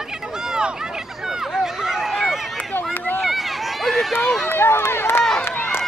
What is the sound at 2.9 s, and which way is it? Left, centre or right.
Run, left.